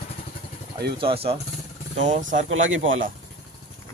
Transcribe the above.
येवचो आसा तो सारको लागीं पावला.